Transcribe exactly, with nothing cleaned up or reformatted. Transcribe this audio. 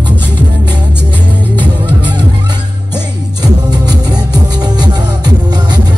খুশিতে নাচে হৃদয়। হেই।